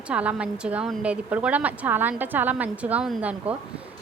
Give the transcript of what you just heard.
చాలా మంచిగా ఉండేది. ఇప్పుడు కూడా చాలా అంటే చాలా మంచిగా ఉందనుకో.